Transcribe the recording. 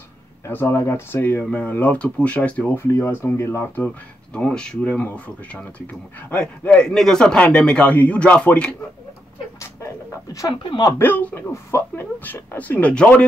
That's all I got to say, yeah, man. Love to Pooh Shiesty. Hopefully, y'all don't get locked up. Don't shoot at motherfuckers trying to take your money. Hey, nigga, it's a pandemic out here. You drop 40K. Man, I'm trying to pay my bills, nigga. Fuck, nigga. Shit, I seen the Jordan.